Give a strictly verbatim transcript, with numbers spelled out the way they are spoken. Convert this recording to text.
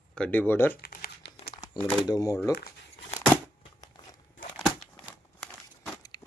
కడ్డీ బోర్డర్. అందులో ఇదో మోడలు.